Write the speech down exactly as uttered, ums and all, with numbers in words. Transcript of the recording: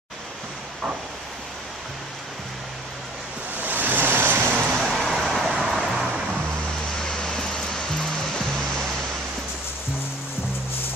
(no speech)